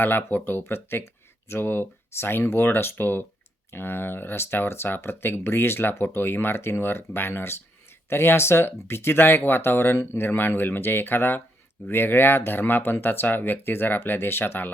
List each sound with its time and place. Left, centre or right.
0.0 s speech: left